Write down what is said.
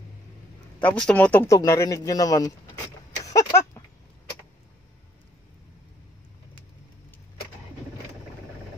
Tapos tumutugtog, narinig nyo naman.